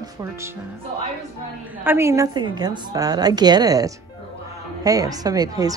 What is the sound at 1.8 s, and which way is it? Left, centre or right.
A woman's voice, centre.